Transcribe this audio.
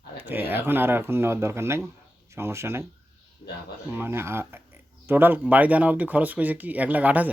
তো এখন আর এখন নেওয়ার দরকার নাই, সমস্যা নাই। মানে টোটাল বাড়িতে আনা অবধি খরচ করেছে কি 1,08,000?